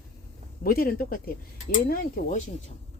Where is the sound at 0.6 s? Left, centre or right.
Left.